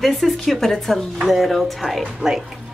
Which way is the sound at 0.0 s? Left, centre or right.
Centre.